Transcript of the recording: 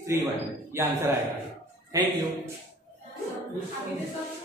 31, ये आंसर आएगा। Thank you.